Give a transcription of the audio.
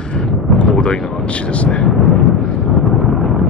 広大な地ですね。